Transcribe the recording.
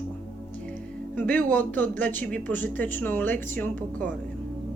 Było to dla ciebie pożyteczną lekcją pokory.